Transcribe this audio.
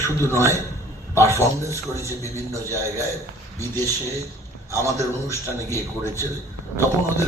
শুধু নয়, পারফরমেন্স করেছে বিভিন্ন জায়গায়, বিদেশে, আমাদের অনুষ্ঠানে গিয়ে করেছে। তখন ওদের।